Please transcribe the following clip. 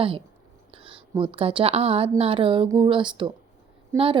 आहे. मोदकाच्या आत नारळ, गूळ असतो. नारळ.